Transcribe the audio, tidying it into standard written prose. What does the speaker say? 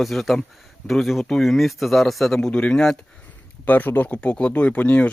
Ось вже там, друзі, готую місце, зараз все там буду рівняти. Першу дошку покладу і по ній вже.